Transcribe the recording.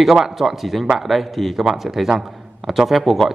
Khi các bạn chọn chỉ danh bạ đây thì các bạn sẽ thấy rằng cho phép cuộc gọi.